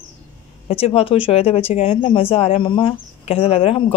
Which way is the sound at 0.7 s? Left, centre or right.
Left.